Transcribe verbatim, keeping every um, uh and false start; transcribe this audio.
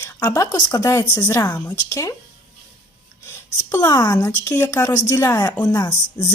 Абакус складається з рамочки, з планочки, яка розділяє у нас.